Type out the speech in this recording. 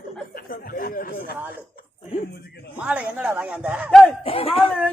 ஆளு. மாலை எங்கடா வாங்கி அந்த? டேய், மாலை.